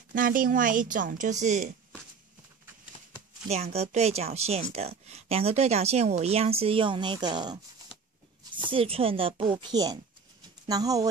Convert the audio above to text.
那另外一种就是两个对角线的，两个对角线我一样是用那个4寸的布片，然后我。